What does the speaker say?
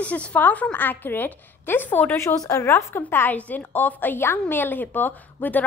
This is far from accurate. This photo shows a rough comparison of a young male hippo with a